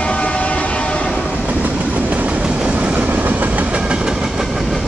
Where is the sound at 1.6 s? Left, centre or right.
Right.